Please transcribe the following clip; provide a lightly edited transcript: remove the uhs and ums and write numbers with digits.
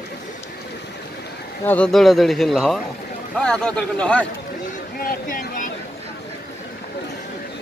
এত দৌড়াদৌড়ি খেললে হয়। হ্যাঁ, এত দৌড়াদৌড়ি করলে হয়।